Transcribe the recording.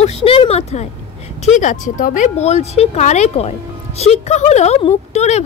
প্রশ্নের মাথায়। ঠিক আছে, তবে বলছি কারে কয়। শিক্ষা হলো মুক্তরে।